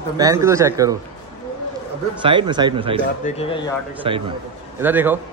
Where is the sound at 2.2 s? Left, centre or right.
Centre.